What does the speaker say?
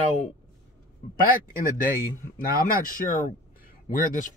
Back in the day, now I'm not sure where this